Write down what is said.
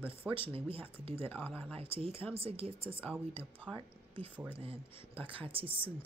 But fortunately, we have to do that all our life till he comes and gets us, or we depart before then. Bhakati.